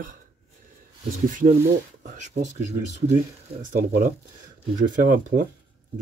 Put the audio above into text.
Parce que finalement, je pense que je vais le souder à cet endroit-là. Donc je vais faire un point.